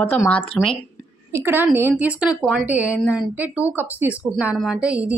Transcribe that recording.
మాత్రమే. ఇక్కడ నేను తీసుకునే క్వాంటిటీ ఏంటంటే 2 కప్స్ తీసుకుంటున్నాను అనమాట. ఇది.